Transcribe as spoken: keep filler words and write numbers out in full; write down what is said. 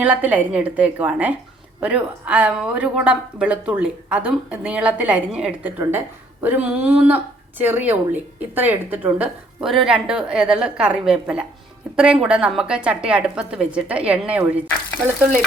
നീളത്തിൽ അരിഞ്ഞെടുത്തേക്കുവാണേ. ഒരു ഒരു കുടം വെളുത്തുള്ളി, അതും നീളത്തിൽ അരിഞ്ഞ് എടുത്തിട്ടുണ്ട്. ഒരു മൂന്ന് ചെറിയ ഉള്ളി ഇത്രയും എടുത്തിട്ടുണ്ട്. ഒരു രണ്ട് ഇതള് കറിവേപ്പില. ഇത്രയും കൂടെ നമുക്ക് ചട്ടി അടുപ്പത്ത് വെച്ചിട്ട് എണ്ണ ഒഴിച്ച് വെളുത്തുള്ളി.